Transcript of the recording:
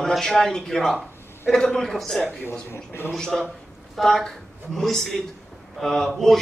Начальник и раб. Это только в церкви возможно, потому что так мыслит Божий.